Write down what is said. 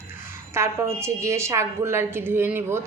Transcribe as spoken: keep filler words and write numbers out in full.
তারপর হচ্ছে গিয়ে শাকগুলো আর কি ধুয়ে নিব।